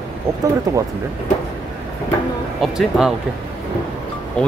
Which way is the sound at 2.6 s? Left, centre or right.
Centre.